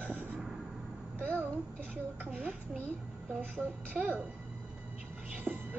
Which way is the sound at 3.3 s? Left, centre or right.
Right.